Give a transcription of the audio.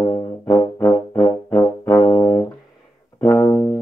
(no speech)